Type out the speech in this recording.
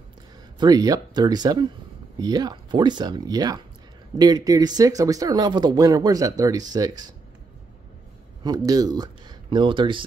3, yep. 37. Yeah. 47. Yeah. Dirty 36. Are we starting off with a winner? Where's that 36? Go. No, 30.